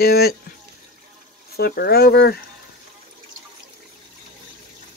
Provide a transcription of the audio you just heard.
Do it. Flip her over.